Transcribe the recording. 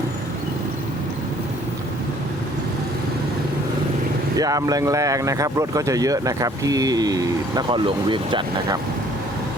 ยามแรงๆนะครับ รถก็จะเยอะนะครับที่ นครหลวงเวียงจันทน์นะครับ